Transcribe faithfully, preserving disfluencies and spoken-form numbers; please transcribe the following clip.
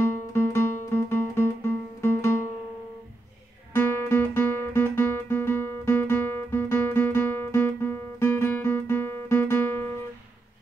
(no speech)